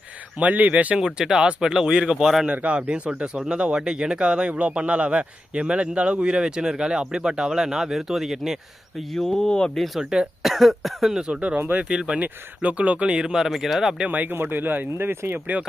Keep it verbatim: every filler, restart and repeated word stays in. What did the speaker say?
மல்லி விஷம் குடிச்சிட்டு ஹாஸ்பிட்டலில் உயிருக்கு போறான்னு இருக்கா அப்படின்னு சொல்லிட்டு சொன்னதை உடனே எனக்காக தான் இவ்வளோ பண்ணால் அவ என் மேலே இந்த அளவுக்கு உயிரை வச்சுன்னு இருக்காளே, அப்படிப்பட்ட அவளை நான் வெறுத்து ஒதுக்கிட்டேனே ஐயோ அப்படின்னு சொல்லிட்டு சொல்லிட்டு ரொம்பவே ஃபீல் பண்ணி லொக்கு லொக்குன்னு இரும்ப ஆரம்பிக்கிறாரு. அப்படியே மைக்கு மட்டும் இல்லை. இந்த விஷயம் எப்படியோ.